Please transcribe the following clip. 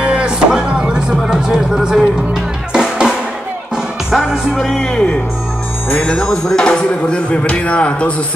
Bueno, buenísimas noches, ahora sí. Claro que sí, Marí. Le damos por ahí la cordial bienvenida a todos ustedes.